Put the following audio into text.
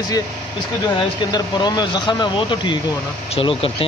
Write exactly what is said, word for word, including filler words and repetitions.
इसको जो है इसके अंदर परों में जख्म है वो तो ठीक हो ना। चलो करते हैं।